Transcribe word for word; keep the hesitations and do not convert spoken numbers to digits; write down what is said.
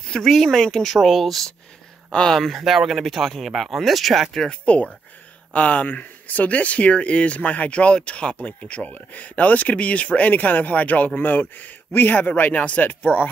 Three main controls um, that we're gonna be talking about. On this tractor, four. Um, so this here is my hydraulic top link controller. Now this could be used for any kind of hydraulic remote. We have it right now set for our